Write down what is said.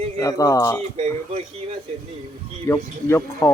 แล้วก็ ยกคอ